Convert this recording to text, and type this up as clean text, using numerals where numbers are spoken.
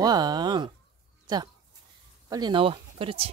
와. 자, 빨리 나와. 그렇지.